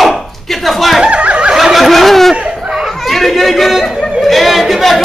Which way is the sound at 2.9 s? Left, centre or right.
Centre.